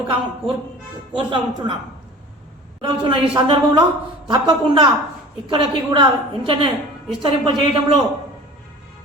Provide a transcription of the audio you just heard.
కోరుతూ ఉంటున్నాం. ఈ సందర్భంలో తప్పకుండా ఇక్కడికి కూడా వెంటనే విస్తరింపజేయడంలో.